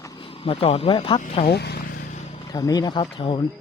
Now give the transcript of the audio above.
มาจอดแวะพักแถว แถวนี้นะครับ แถว